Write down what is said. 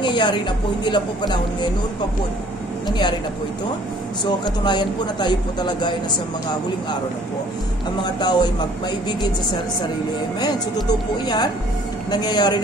Nangyayari na po, hindi lang po panahon ngayon, noon pa po nangyari na po ito. So katunayan po na tayo po talaga ay nasa mga huling araw na po. Ang mga tao ay maibigin sa sarili. Amen. So totoo po iyan. Nangyayari.